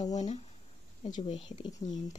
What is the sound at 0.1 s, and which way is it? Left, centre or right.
Speech, left.